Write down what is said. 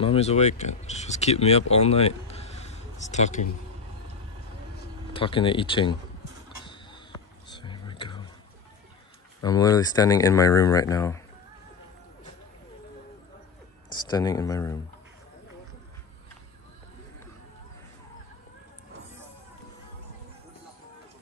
Mommy's awake. She was keeping me up all night. It's talking to I Ching. So here we go. I'm literally standing in my room right now. Standing in my room.